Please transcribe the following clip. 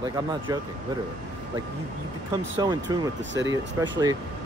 Like, I'm not joking, literally. Like, you become so in tune with the city, especially.